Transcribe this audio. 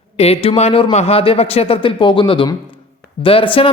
ഏറ്റുമാനൂർ മഹാദേവ ക്ഷേത്രത്തിൽ പോകുന്നതും ദർശനം.